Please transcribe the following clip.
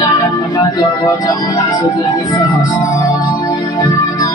Amado Roja Asudia.